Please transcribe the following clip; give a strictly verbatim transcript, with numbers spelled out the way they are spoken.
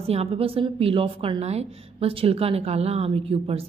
यहाँ पे बस हमें पील ऑफ करना है, बस छिलका निकालना आम के ऊपर से।